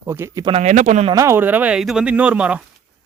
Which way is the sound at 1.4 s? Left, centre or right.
Right.